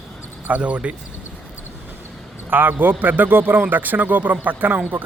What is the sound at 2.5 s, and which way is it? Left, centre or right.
A man's voice, right.